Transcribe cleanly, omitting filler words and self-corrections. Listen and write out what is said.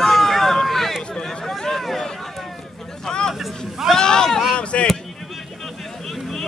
Sám seš!